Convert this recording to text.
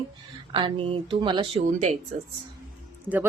आणि तू मला शिवून द्यायचंच. जबर.